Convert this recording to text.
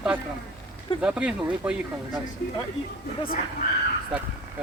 Так прям. Запригнули і поїхали далі. Так.